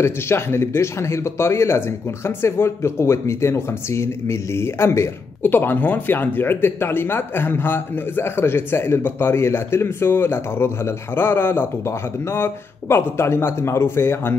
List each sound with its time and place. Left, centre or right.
0.0 s speech: left